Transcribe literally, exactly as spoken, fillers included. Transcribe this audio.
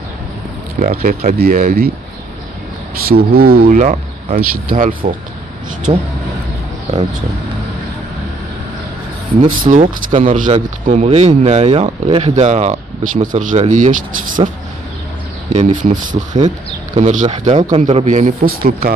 العقيقة ديالي بسهولة غنشدها الفوق، شفتوا؟ هانتوما في نفس الوقت كنرجع قلت لكم غير هنايا غير حداها باش ما ترجع لياش تفسخ، يعني في نفس الخيط كنرجع حداها وكنضرب يعني في وسط الكار.